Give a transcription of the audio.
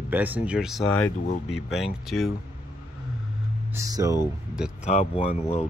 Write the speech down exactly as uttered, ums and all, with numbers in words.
Passenger side will be banked too, so the top one will